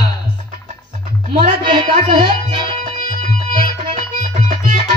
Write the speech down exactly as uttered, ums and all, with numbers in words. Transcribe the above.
मरद कहे का कहे?